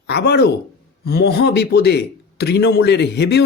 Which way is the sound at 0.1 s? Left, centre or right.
Left.